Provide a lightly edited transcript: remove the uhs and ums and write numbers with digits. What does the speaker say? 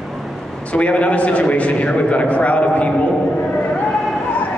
So we have another situation here. We've got a crowd of people.